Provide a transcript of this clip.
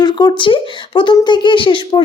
শুরু করছি। প্রথম থেকে শেষ।